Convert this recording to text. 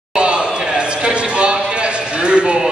Wildcats. Coaching Wildcats, Drew Boyd.